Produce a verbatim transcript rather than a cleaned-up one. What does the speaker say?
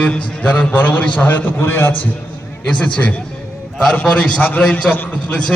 যারা বরাবরই সহায়তা করে আছে এসেছে। তারপরে সাকরাইল চক্র চলেছে।